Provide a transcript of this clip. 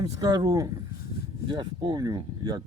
Скажу, я ж помню, як.